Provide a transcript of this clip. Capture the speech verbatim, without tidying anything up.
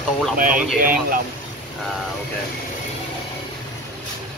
Tô lòng không gì đúng không? Lòng. À ok.